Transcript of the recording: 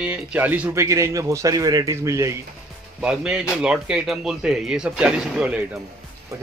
40 रुपये की रेंज में बहुत सारी वेराइटीज़ मिल जाएगी। बाद में जो लॉट के आइटम बोलते हैं, ये सब 40 रुपये वाले आइटम है।